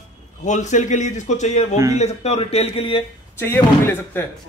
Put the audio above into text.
Wholesale के लिए जिसको चाहिए वो भी ले सकता है और रिटेल के लिए चाहिए वो भी ले सकता है।